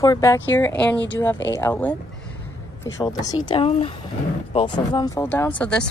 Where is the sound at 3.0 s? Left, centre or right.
Centre.